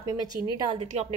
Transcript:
में मैं चीनी डाल देती हूँ, आपने।